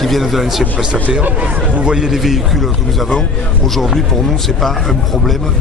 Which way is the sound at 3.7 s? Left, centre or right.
Centre.